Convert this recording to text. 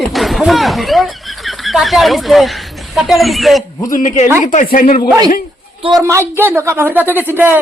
কাটে আর দিছে, কাটে আর দিছে। বুঝুন নাকি এলিকে তো সাইনের বুক। তোর মাইক গে কামা হইতা তো গেছিস রে।